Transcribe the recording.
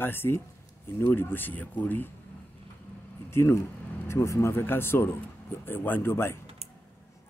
Bá ṣe inú ò rí bó ṣe yẹ kó rí. Ìdí nu tí mo fi máa fẹ́ ká sọ̀rọ̀ ẹ̀ wá ń jọba yìí.